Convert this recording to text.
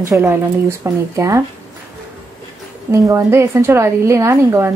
Essential oil வந்து use பண்ணியிருக்கேன். நீங்கள் வந்து எசென்ஷியல் ஆயில் இல்லைன்னா நீங்கள்.